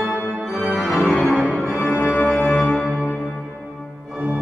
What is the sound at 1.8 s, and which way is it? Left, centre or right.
Organ, left.